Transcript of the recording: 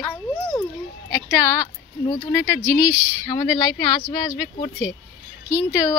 একটা নতুন একটা জিনিস আমাদের লাইফে আসবে আসবে করছে, কিন্তু।